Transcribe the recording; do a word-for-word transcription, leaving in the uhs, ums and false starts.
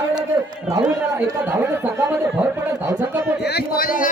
लागेल राहुल याला. एका धावेने संघामध्ये भर पडेल. धावसंख्या पोहोचेल ती मात्र.